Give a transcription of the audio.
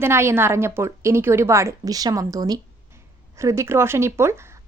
എന്നറിഞ്ഞപ്പോൾ എനിക്കൊരുപാട് വിഷമം തോന്നി. ഹൃതിക് റോഷൻ ഇപ്പോൾ